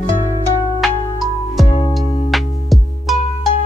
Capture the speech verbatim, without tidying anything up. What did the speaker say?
(no speech)